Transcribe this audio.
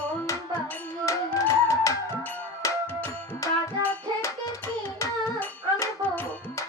বাড়ি বাজার থেকে কিনা আনবো।